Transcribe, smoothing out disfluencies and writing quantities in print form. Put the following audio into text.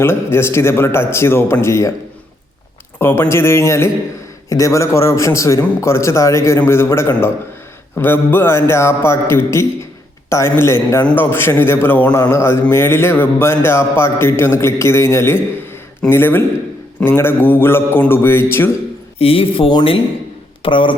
നിങ്ങൾ ജസ്റ്റ് ഇതേപോലെ ടച്ച് ചെയ്ത് ഓപ്പൺ ചെയ്യുക. ഓപ്പൺ ചെയ്ത് കഴിഞ്ഞാൽ ഇതേപോലെ കുറേ ഓപ്ഷൻസ് വരും. കുറച്ച് താഴേക്ക് വരുമ്പോൾ ഇതിവിടെ കണ്ടോ, web and app activity, time line, രണ്ട് ഓപ്ഷൻ ഇതേപോലെ ഓണാണ്. അത് മേളിലെ web and app activity ഒന്ന് ക്ലിക്ക് ചെയ്ത് കഴിഞ്ഞാൽ നിലവിൽ നിങ്ങളുടെ ഗൂഗിൾ അക്കൗണ്ട് ഉപയോഗിച്ച് ഈ ഫോണിൽ.